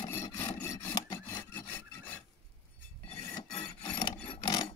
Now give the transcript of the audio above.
(no speech)